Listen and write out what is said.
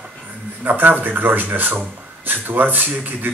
Naprawdę groźne są sytuacje, kiedy